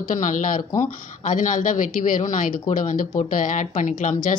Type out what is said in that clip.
நல்லாயிருக்கும். அதனால தான் வெட்டி வேரும் நான் இது கூட வந்து போட்டு ஆட் பண்ணிக்கலாம். ஜஸ்ட்.